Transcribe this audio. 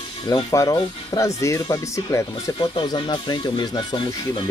Ele é um farol traseiro para bicicleta, mas você pode estar usando na frente ou mesmo na sua mochila.